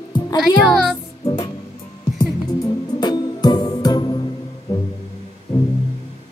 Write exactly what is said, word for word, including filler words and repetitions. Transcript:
Adiós. Adiós.